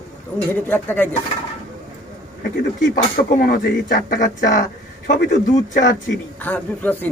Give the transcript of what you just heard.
উনি হেঁটে তো 1 টাকায় দিয়েছে। হ্যাঁ, কিন্তু কি পার্থক্য মনে হচ্ছে এই 4 টাকার চা সবই তো দুধ চা আর চিনি। হ্যাঁ, দুধ চা চিনি।